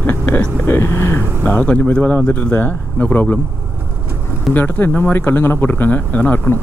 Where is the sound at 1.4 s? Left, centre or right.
Centre.